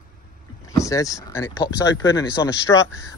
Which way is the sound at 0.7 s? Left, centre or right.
Centre.